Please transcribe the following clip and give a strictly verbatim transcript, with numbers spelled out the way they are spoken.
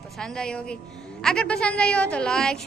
पसंद आई होगी। अगर पसंद आई हो तो लाइक।